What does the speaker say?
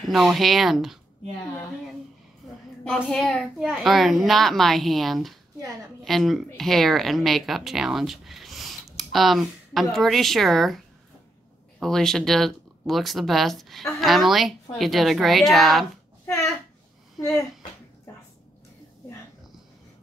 No hand. Yeah. And hair. Yeah. Or not my hand. Yeah, not my hand. And hair and makeup challenge. I'm pretty sure Alicia looks the best. Emily, you did a great job. Yeah. Yes. Yeah.